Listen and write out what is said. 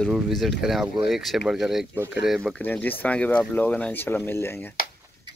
ज़रूर विज़िट करें, आपको एक से बढ़कर एक बकरे बकरियाँ जिस तरह के भी आप लोग हैं ना इंशाल्लाह मिल जाएंगे।